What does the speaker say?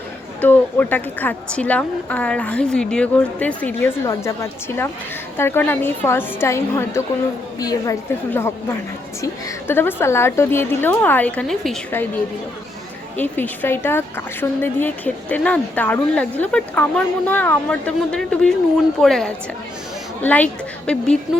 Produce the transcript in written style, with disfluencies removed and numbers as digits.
তো ওটাকে খাচ্ছিলাম আর আমি ভিডিও করতে সিরিয়াস লজ্জা পাচ্ছিলাম, তার কারণ আমি ফার্স্ট টাইম হয়তো কোনো বিয়ে বাড়িতে ব্লগ বানাচ্ছি। তো তারপর স্যালাডও দিয়ে দিল আর এখানে ফিশ ফ্রাই দিয়ে দিল। এই ফিশ ফ্রাইটা কাসুন্দি দিয়ে খেতে না দারুণ লাগছিলো, বাট আমার মনে হয় আমারটার মধ্যে একটু বেশি নুন পড়ে গেছে, লাইক ওই বিট নুন।